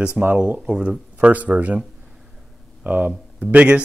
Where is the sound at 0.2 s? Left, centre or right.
Right.